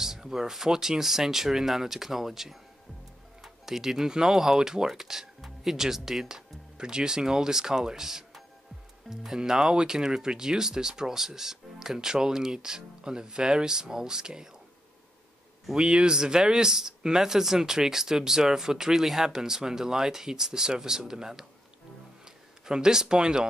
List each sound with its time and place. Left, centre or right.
0.0 s speech: centre
15.7 s speech: right
22.7 s speech: centre